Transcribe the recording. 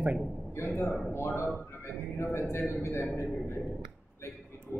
Find it. Even the mod of the magnitude of Lz will be the amplitude, right? Like.